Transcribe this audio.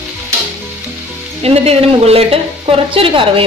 എന്നിട്ട് ഇതിന് മുകളിലായിട്ട് കുറച്ചൊരു കറിവേപ്പില.